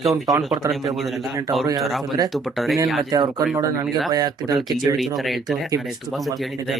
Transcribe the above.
ಒಂದು ಟಾಂಟ್ ಕೊಡ್ತಾರೆ ಅಂತ ಹೇಳ್ಬೋದು ಗಿಲ್ಲಿ ನಟ ಅವರು. ಜ್ವರ ಬಂದಿತ್ತು, ಬಟ್ ಆದ್ರೆ ಇನ್ನೇನ್ ಮತ್ತೆ ಅವ್ರ ಕಣ್ಣು ನೋಡಿದ್ರೆ ನನಗೆ ಭಯ ಆಗ್ತಿದೆ. ಅದಕ್ಕೆ ಗಿಲ್ಲಿ ಅವರು ಈ ತರ ಹೇಳ್ತಾರೆ. ನಾನೇ ತುಂಬಾ ಸತಿ ಹೇಳಿದ್ರೆ.